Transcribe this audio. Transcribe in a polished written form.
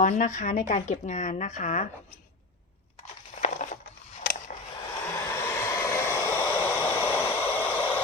อนนะคะในการเก็บงานนะคะ